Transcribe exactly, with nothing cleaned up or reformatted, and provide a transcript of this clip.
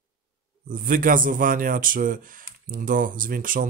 wygazowania czy do zwiększonej.